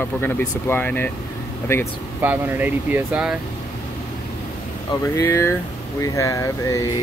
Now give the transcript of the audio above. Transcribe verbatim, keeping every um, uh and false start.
We're gonna be supplying it. I think it's five hundred eighty P S I. Over here, we have a